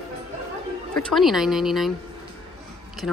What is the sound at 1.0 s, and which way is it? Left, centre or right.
Speech, centre.